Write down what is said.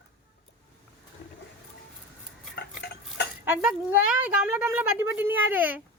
একটা গামলা টামলা বাটি বাটি নিয়ে আয় রে।